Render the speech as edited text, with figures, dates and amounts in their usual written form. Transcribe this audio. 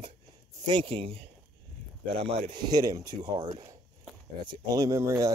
Thinking that I might have hit him too hard. And that's the only memory I